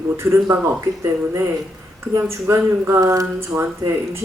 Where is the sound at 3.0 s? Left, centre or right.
Right.